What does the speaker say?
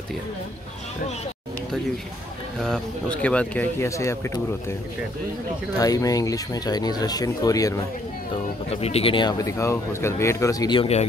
है। तो जी उसके बाद क्या है कि ऐसे आपके टूर होते हैं, थाई में, इंग्लिश में, Chinese, Russian, courier में। तो मतलब अपनी टिकट यहाँ पे दिखाओ, उसके बाद वेट करो सीढ़ियों के आगे।